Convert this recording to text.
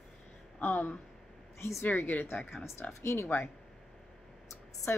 He's very good at that kind of stuff. Anyway, so